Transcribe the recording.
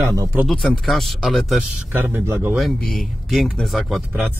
Rano, producent kasz, ale też karmy dla gołębi, piękny zakład pracy.